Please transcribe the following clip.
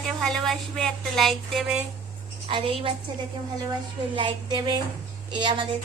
ভালোবাসবে একটা লাইক দেবে, আর এই বাচ্চাটাকে ভালোবাসবে লাইক দেবে। এই আমাদের।